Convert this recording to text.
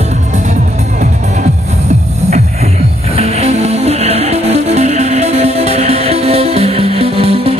(no speech)